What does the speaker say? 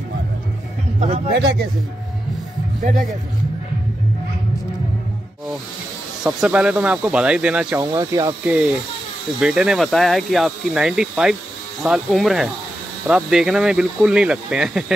बैठा कैसे, बैठा कैसे? तो सबसे पहले तो मैं आपको बधाई देना चाहूँगा कि आपके बेटे ने बताया है कि आपकी 95 साल उम्र है और आप देखने में बिल्कुल नहीं लगते हैं।